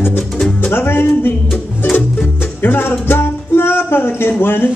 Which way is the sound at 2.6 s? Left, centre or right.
Left.